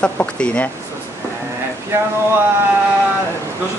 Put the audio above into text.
っぽくていいね。そうですね。ピアノは路上。